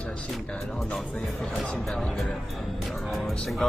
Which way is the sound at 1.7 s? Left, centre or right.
Centre.